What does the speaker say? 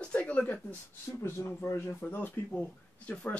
Let's take a look at this SuperZoom version. For those people, it's your first